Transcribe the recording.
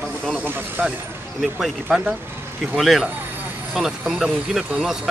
Tunaona kwamba sukari imekuwa ikipanda kiholela. Sasa unafika muda mwingine tunanunua sukari.